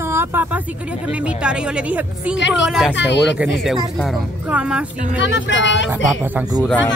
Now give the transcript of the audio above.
No, papá sí quería que me invitara. Yo le dije $5. Te aseguro que ni te gustaron. Jamás sí me gustaron. Las papas están crudas.